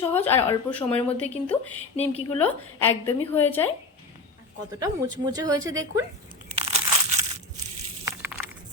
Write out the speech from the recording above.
সহজ আর অল্প সময়ের মধ্যে কিন্তু নিমকিগুলো একদমই হয়ে যায়। কতটা মুচমুচে হয়েছে দেখুন।